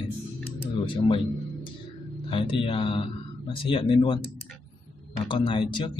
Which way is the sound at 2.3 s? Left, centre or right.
Left.